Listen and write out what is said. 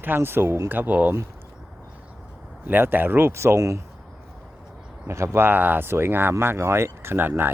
ข้างสูงครับผม แล้วแต่รูปทรง นะครับว่าสวยงามมากน้อยขนาดไหน